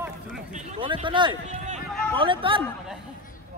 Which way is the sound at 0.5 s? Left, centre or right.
Right.